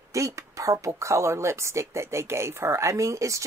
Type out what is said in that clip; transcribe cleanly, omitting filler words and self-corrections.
Deep purple color lipstick that they gave her. I mean, it's